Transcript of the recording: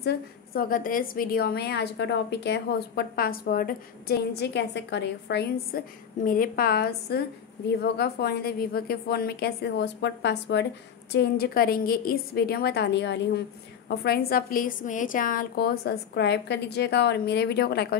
स्वागत है इस वीडियो में। आज का टॉपिक है hotspot password change कैसे करें। फ्रेंड्स, मेरे पास वीवो का फ़ोन है, तो वीवो के फ़ोन में कैसे hotspot password change करेंगे इस वीडियो में बताने वाली हूँ। और फ्रेंड्स, आप प्लीज़ मेरे चैनल को सब्सक्राइब कर लीजिएगा और मेरे वीडियो को लाइक और